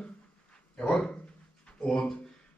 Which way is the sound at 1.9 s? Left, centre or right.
Centre.